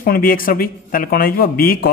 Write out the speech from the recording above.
ପୁଣି ବି ଏକ୍ସର ବି, ତାହେଲେ କ'ଣ ହେଇଯିବ? ବି।